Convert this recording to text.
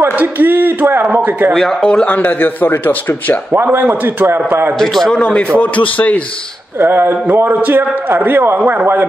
Watye ki twero mo keken. We are all under the authority of Scripture. Wan weng watye i twero pa Deuteronomy 4:2 says, Nworo Cik 2:4 waco.